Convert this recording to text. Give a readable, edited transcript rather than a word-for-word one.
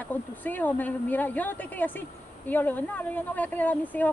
Con tus hijos, me dijo, mira, yo no te crié así. Y yo le digo, no, yo no voy a criar a mis hijos.